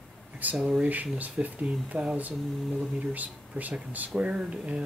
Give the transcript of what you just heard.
Acceleration is 15,000 millimeters per second squared, and